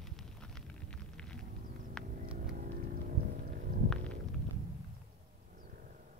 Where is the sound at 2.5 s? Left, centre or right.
Right.